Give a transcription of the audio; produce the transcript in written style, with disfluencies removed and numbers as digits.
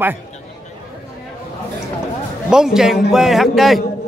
Bạn. Bóng chuyền VHD.